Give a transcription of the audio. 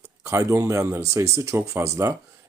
Kaydolmayanların sayısı çok fazla.